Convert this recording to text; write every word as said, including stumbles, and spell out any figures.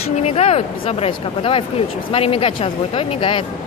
Не мигают, безобразие какое. Давай включим. Смотри, мигать сейчас будет. Ой, мигает.